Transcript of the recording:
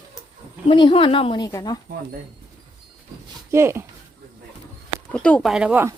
มื้อนี้ฮ้อนเนาะมื้อนี้กันเนาะ ฮ้อนได้ เจ๊ ประตูไปแล้วบ่